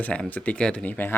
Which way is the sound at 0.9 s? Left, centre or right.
Left.